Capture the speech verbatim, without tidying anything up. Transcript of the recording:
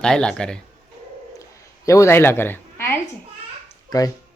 હાયલા કરે, એવું જ હાયલા કરે. હાલ છે. કઈ?